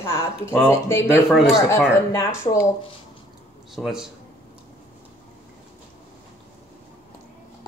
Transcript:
Have because they Well, they're furthest make more apart. Of a natural. So let's.